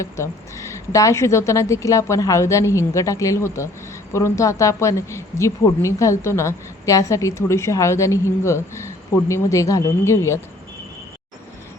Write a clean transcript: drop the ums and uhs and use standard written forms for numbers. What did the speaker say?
शकता. डाळ शिजवताना देखील आपण हळद आणि हिंग टाकलेलं होतं, परंतु आता आपण जी फोडणी घालतो ना त्यासाठी थोडीशी हळद आणि हिंग फोडणीमध्ये घालून घेऊयात.